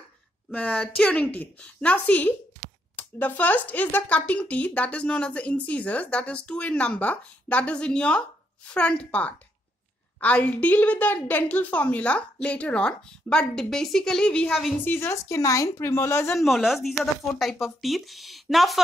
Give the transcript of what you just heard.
Tearing teeth. Now see, the first is the cutting teeth, that is known as the incisors, that is two in number, that is in your front part. I'll deal with the dental formula later on, but basically we have incisors, canine, premolars and molars. These are the four type of teeth. Now